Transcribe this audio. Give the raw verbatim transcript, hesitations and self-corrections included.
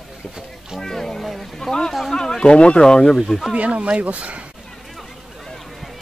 ¿Cómo está, don Roberto? ¿Cómo te va, doña Vicky? Bien, nomás, y vos.